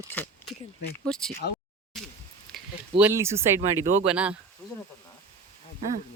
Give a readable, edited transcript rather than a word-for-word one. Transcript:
ಬುರ್ಚಿ. ಒಲ್ಲಿ suicide ಮಾಡಿದ್ದು ಹೋಗುವನಾ?